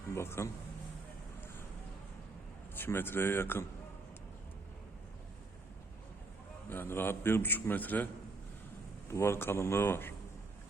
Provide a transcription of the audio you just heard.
Bakın. 2 metreye yakın. Yani rahat 1,5 metre duvar kalınlığı var.